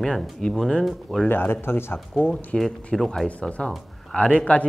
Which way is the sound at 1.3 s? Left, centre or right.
Left.